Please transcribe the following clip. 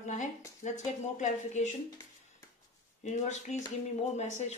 करना है। Let's get more clarification. Universe, please give me more message.